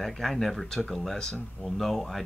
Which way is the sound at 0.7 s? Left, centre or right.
Centre.